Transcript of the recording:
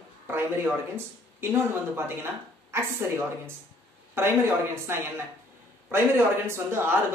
Primary organs, இன்னொன்று வந்து பார்த்தீங்கன்னா accessory organs. Primary ஆர்கன்ஸ்னா என்ன? பிரைமரி ஆர்கன்ஸ் வந்து 6.